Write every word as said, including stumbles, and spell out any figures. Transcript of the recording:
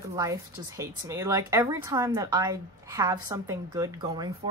Life just hates me. Like every time that I have something good going for